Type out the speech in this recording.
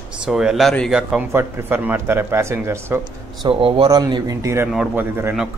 So ಎಲ್ಲರೂ ಈಗ comfort prefer ಮಾಡ್ತಾರೆ passengers. So over all ನೀವು ಇಂಟೀರಿಯರ್ ನೋಡ್ಬೋದು ಇದು ರೆನೋ.